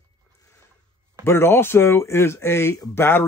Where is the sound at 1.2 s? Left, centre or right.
Left.